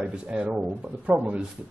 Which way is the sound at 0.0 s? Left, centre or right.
Centre.